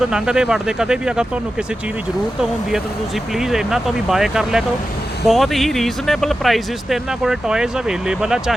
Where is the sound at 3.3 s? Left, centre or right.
Centre.